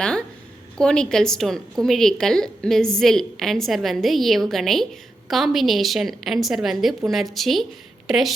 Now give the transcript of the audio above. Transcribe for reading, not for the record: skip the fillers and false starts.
Conical stone குமிழிக்கல். மிஸ்ஸில் answer வந்து ஏவுகணை. Combination answer வந்து புணர்ச்சி.